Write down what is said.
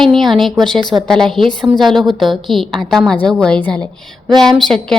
आईंनी अनेक वर्ष स्वतःला हेच समजावलं होतं की आता माझं वय झालंय, व्यायाम शक्य.